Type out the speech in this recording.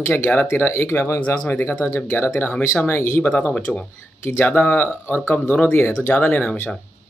संख्या 11 13 एक व्यापम एग्जाम्स में देखा था, जब 11 13 हमेशा मैं यही बताता हूँ बच्चों को कि ज़्यादा और कम दोनों दिए हैं तो ज़्यादा लेना हमेशा।